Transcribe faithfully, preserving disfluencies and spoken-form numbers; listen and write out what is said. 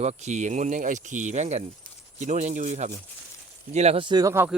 ว่าขี่งุนยังไอ้ขี่แม่งกันกินนู่นยังอยู่อยู่ครับนี่ จริงๆแล้วเขาซื้อของเขาคือ